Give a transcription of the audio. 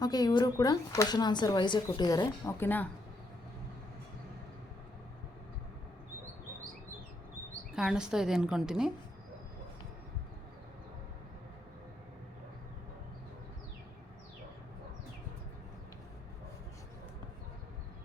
Okay, ಇವರು ಕೂಡ question answer ವೈಸೇ ಕೊಟ್ಟಿದ್ದಾರೆ. ಓಕೆನಾ? ಕಾಣಿಸ್ತಾ ಇದೆ ಅಂದ್ಕೊತೀನಿ.